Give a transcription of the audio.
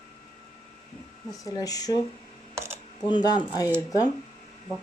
Mesela şu bundan ayırdım. Bak.